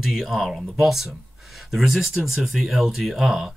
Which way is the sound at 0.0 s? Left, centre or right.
Centre.